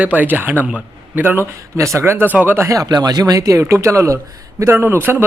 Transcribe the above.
पाहिजे हा नंबर. मित्रांनो, तुमच्या सगळ्यांचं स्वागत आहे आपल्या माझी माहिती या यूट्यूब चॅनलवर. मित्रांनो, नुकसान.